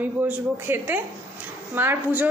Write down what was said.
আমি বসবো খেতে। মার পুজো।